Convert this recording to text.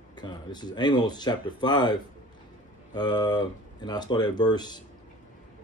This is Amos chapter 5, and I start at verse